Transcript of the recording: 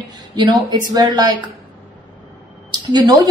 You know, it's where like, you know,